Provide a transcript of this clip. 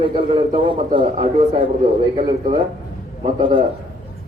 ವೆಹಿಕಲ್ಗಳು ಇರ್ತಾವ ಮತ್ತು RTO ಸಾಹೇಬ್ರದ್ದು vehicle ಇರ್ತದ. ಮತ್ತದ.